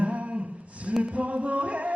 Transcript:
슬퍼도.